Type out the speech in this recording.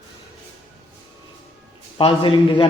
Fall ceiling design.